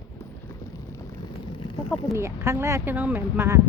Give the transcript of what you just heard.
แล้วก็เนี่ยครั้งแรกที่น้องแหม่มมา